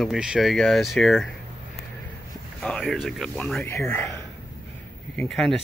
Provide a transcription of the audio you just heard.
Let me show you guys here. Oh, here's a good one right here. You can kind of